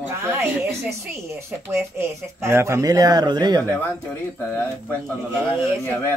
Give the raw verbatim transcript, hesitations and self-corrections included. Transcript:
Ah, ese sí, ese pues, ese está. De la familia Rodríguez. Levante ahorita, ya después cuando la agarre venía a ver.